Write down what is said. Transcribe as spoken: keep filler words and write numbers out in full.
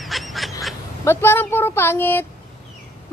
Ba't parang puro pangit?